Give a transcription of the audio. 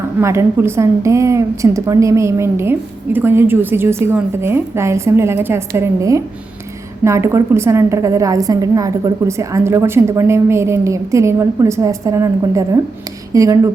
Mutton పులుసు అంటే చింతపండు ఏమి వేయమండి. ఇది కొంచెం జ్యూసీ జ్యూసీగా ఉంటుంది. రాయలసీమలో ఇలాగే చేస్తారండి. నాటుకోడి పులుసు అని అంటారు కదా, రాగి సంగటి నాటుకోడి పులుసు, అందులో కూడా చింతపండు ఏమి వేయరండి. తెలియని వాళ్ళు పులుసు వేస్తారని అనుకుంటారు. ఇదిగోండి.